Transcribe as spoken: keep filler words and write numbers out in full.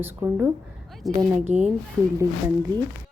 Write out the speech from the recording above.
ಮುಗಿಸ್ಕೊಂಡು then again ಫೀಲ್ಡಿಗೆ ಬಂದ್ವಿ.